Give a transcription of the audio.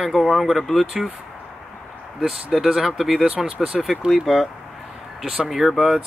Can't go wrong with a Bluetooth. That doesn't have to be this one specifically, but just some earbuds.